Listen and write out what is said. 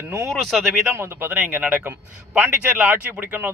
100% வந்து பார்த்தீங்கன்னா இங்கே நடக்கும். பாண்டிச்சேரியில் ஆட்சி பிடிக்கணும்னு.